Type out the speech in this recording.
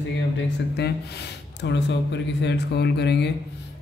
जैसे कि आप देख सकते हैं, थोड़ा सा ऊपर की साइड स्क्रॉल करेंगे।